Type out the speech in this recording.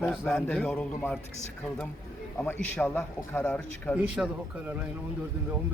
Ben de yoruldum artık, sıkıldım. Ama inşallah o kararı çıkarız. İnşallah o karar ayın 14'ünde.